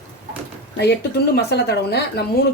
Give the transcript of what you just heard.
நான் 8 துண்டு மசாலா தடவுனேன். நான் 3.